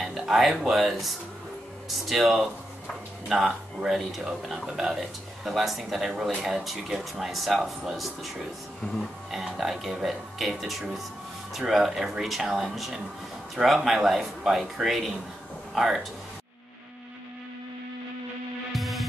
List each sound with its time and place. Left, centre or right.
0.0 s speech: centre
8.8 s speech: left
9.3 s speech: centre
18.7 s music: centre